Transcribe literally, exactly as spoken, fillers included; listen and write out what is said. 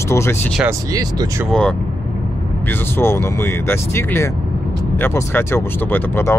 Что уже сейчас есть, то, чего, безусловно, мы достигли. Я просто хотел бы, чтобы это продолжалось.